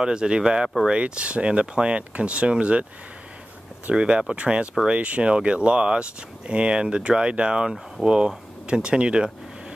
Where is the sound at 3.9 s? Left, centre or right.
Centre.